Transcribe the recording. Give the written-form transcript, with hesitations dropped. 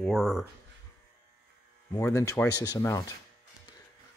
More than twice this amount.